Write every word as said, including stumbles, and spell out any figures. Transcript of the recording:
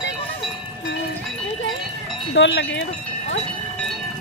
डोल लगे है तो।